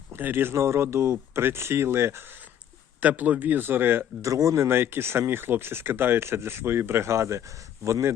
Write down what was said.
Різного роду приціли, тепловізори, дрони, на які самі хлопці скидаються для своєї бригади. Вони